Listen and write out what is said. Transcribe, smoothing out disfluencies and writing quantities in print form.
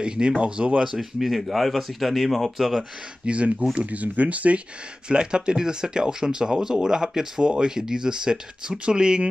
Ich nehme auch sowas, ist mir egal, was ich da nehme. Hauptsache, die sind gut und die sind günstig. Vielleicht habt ihr dieses Set ja auch schon zu Hause oder habt jetzt vor, euch dieses Set zuzulegen.